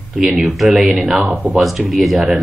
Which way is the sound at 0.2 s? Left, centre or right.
Centre.